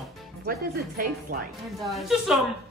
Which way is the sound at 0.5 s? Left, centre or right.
Right.